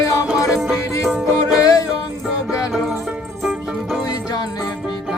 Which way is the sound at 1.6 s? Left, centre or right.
Left.